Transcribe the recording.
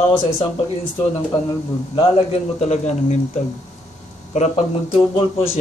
Sa isang pag-install ng panel board, lalagyan mo talaga ng name tag. Para pag mag-trouble po siya,